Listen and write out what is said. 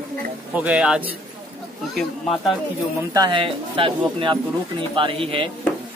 हो गए। आज उनके माता की जो ममता है शायद वो अपने आप को रोक नहीं पा रही है।